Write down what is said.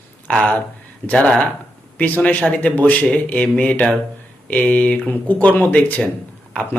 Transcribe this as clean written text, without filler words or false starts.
আর যারা পিছনের সারিতে বসে এই মেয়েটার এই কুকর্ম দেখছেন, আপনার।